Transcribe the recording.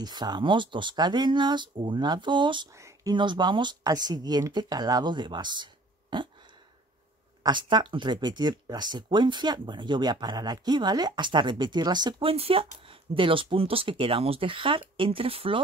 Realizamos dos cadenas, una, dos, y nos vamos al siguiente calado de base, ¿eh? Hasta repetir la secuencia. Bueno, yo voy a parar aquí, ¿vale? Hasta repetir la secuencia de los puntos que queramos dejar entre flor.